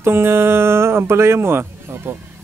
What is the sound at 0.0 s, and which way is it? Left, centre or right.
Speech, right.